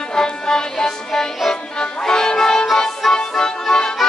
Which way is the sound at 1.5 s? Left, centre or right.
Centre.